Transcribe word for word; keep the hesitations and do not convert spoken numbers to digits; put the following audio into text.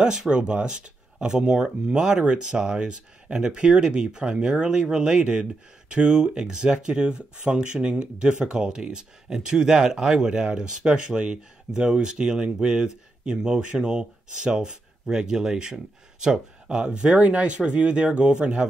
Less robust, of a more moderate size, and appear to be primarily related to executive functioning difficulties. And to that, I would add especially those dealing with emotional self-regulation. So, uh, very nice review there. Go over and have